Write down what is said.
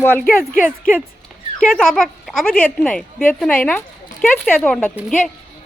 Ball घेच घेच घेच घेच. आबा आबा देत नाही, देत नाही ना. घेच त्या तोंडातून घे.